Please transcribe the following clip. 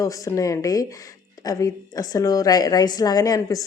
వస్తున్నాయండి. అవి అసలు రైస్ లాగానే అనిపిస్తుంది.